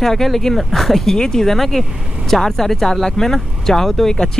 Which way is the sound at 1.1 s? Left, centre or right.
Left.